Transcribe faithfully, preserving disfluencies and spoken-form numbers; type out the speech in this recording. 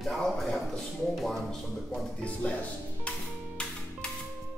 Now I have the small one, so the quantity is less.